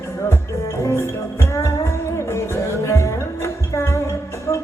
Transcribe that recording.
สุขเกินให้สุขใจ ไม่เป็นแล้วนะใจ ก็